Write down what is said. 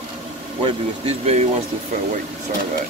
Wait, because this baby wants to fall. Wait, sorry about that.